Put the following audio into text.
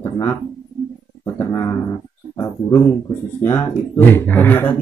Peternak burung khususnya itu ternyata.